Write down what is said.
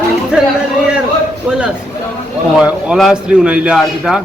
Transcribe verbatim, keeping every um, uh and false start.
হয়, ওলা স্ত্রী উনাইলা, আর কিতা?